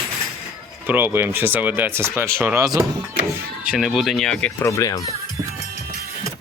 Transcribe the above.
Пробуємо, чи заведеться з першого разу, чи не буде ніяких проблем.